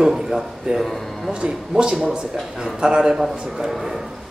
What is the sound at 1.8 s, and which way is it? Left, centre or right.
A man's voice, centre.